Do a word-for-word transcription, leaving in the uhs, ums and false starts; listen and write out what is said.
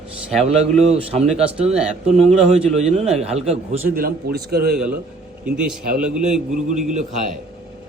শ্যাওলাগুলো সামনের কাজটা না এত নোংরা হয়েছিল, ওই জন্য না হালকা ঘষে দিলাম, পরিষ্কার হয়ে গেল। কিন্তু এই শ্যাওলাগুলো, এই গুড়গুড়িগুলো খায়।